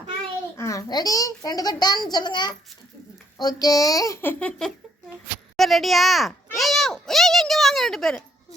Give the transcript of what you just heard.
Ready? ரெண்டு பேர் ton சொல்லுங்க. ஓகே, ரெடியா? ஏய் ஏய், இங்கே வாங்க ரெண்டு பேர்.